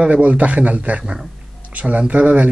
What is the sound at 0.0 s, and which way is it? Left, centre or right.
A man's voice, right.